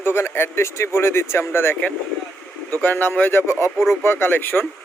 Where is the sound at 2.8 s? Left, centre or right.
Left.